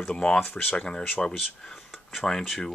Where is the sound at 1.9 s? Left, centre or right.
Centre.